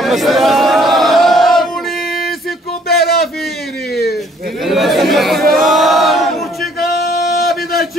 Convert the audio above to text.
Aulisi cu bella fini! Cu ci capita ci